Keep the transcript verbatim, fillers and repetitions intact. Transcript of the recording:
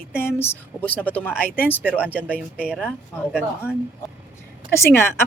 Items, ubos na ba itong mga items, pero andyan ba yung pera? Mga ganon. Kasi nga,